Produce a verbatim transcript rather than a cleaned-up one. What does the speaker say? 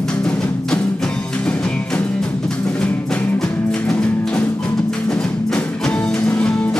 (no speech)